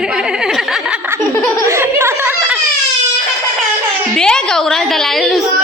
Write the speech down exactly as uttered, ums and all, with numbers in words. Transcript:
दे गौरा दलाल।